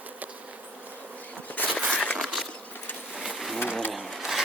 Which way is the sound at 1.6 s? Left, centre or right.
Left.